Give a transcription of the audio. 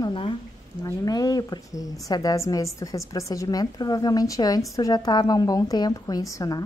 Né? Um ano e meio, porque se há 10 meses tu fez o procedimento, provavelmente antes tu já tava há um bom tempo com isso, né?